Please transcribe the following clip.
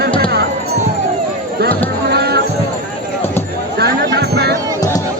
দর্শকরা ডাইনে থাকবে।